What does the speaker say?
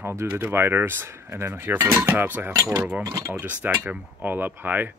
I'll do the dividers, and then here for the cups, I have 4 of them. I'll just stack them all up high.